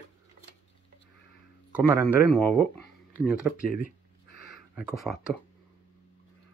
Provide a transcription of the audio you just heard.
Come rendere nuovo il mio treppiedi. Ecco fatto.